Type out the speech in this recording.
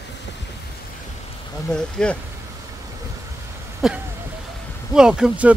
And yeah. Welcome to